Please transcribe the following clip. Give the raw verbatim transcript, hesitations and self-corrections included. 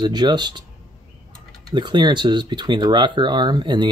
Adjust the clearances between the rocker arm and the